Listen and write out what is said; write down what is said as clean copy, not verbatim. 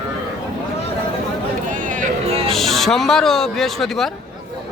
সোমবার ও বৃহস্পতিবার।